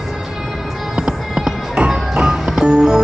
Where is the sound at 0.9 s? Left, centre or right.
Right.